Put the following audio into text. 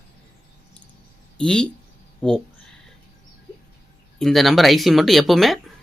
EO. இந்த number IC மட்டும் எப்போவுமே.